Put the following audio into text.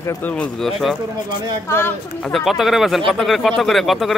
তরমুজ গো সব। আচ্ছা, কত করে বেচেন? কত করে, কত করে, কত করে?